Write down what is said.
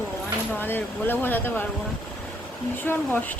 মানে তোমাদের বলে বোঝাতে পারবো না, ভীষণ কষ্ট।